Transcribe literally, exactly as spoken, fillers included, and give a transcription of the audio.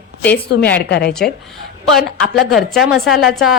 तेच तुम्ही ॲड करायचे आहेत. पण आपला घरच्या मसाल्याचा.